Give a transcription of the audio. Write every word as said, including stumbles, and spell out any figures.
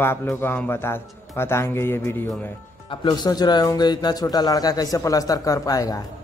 आप लोग को हम बता बताएंगे ये वीडियो में। आप लोग सोच रहे होंगे इतना छोटा लड़का कैसे प्लास्टर कर पाएगा।